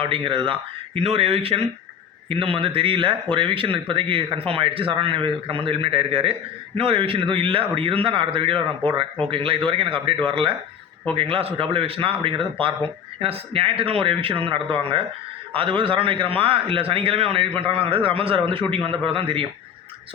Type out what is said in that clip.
அப்படிங்கிறது தான். இன்னொரு எவிக்ஷன் இன்னும் வந்து தெரியல. ஒரு எவிக்ஷன் இப்போதைக்கு கன்ஃபார்ம் ஆயிடுச்சு. சரவணன் விக்ரம் வந்து எலிமினேட் ஆயிருக்காரு. இன்னொரு எவிக்ஷன் எதுவும் இல்லை. அப்படி இருந்தால் நான் அடுத்த வீடியோவில் நான் போடுறேன். ஓகேங்களா? இது வரைக்கும் எனக்கு அப்டேட் வரல. ஓகேங்களா? ஸோ டபுள் எவிக்ஷனா அப்படிங்கிறத பார்ப்போம். ஏன்னா ஞாயிற்றுக்கிழமை ஒரு எவிக்ஷன் வந்து நடத்துவாங்க. அது வந்து சரவண விக்ரமா இல்லை சனிக்கிழமை அவனை எடிட் பண்ணுறாங்கிறது கமல் சார் வந்து ஷூட்டிங் வந்த பிறகு தான் தெரியும். ஸோ.